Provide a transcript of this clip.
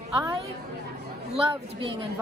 I loved being involved.